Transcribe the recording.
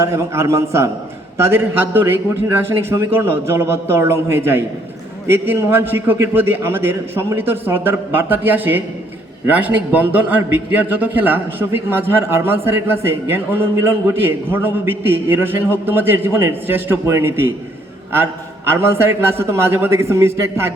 এবং আরমান স্যার। তাদের হাত ধরে কঠিন রাসায়নিক সমীকরণও জলবৎ তরলং হয়ে যায়। এই তিন মহান শিক্ষকের প্রতি আমাদের সম্মিলিত শ্রদ্ধার বার্তাটি আসে, রাসায়নিক বন্ধন আর বিক্রিয়ার যত খেলা, শফিক মাঝহার আরমান স্যারের ক্লাসে জ্ঞান অনুর্মিলন ঘটিয়ে ঘরনববৃত্তি এই রসায়ন হোক তোমাদের জীবনের শ্রেষ্ঠ পরিণতি। আর আরমান স্যারের ক্লাসে তো মাঝে মধ্যে কিছু মিস্টেক থাকবে।